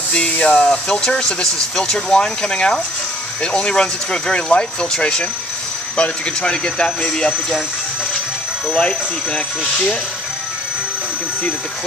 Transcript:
The filter, so this is filtered wine coming out. It only runs it through a very light filtration, but if you can try to get that maybe up against the light so you can actually see it, you can see that the